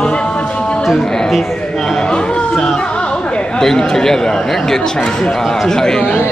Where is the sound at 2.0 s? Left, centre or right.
Left.